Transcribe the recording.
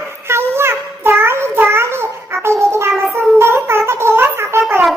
ஐயா, jolly jolly. அப்ப இன்னைக்கு நாம சுண்டல் கொழுக்கட்டை எல்லாம் சாப்பிட போறோம்.